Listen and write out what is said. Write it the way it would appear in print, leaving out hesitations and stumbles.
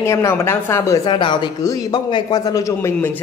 Anh em nào mà đang xa bờ xa đảo thì cứ inbox ngay qua Zalo cho mình, mình sẽ.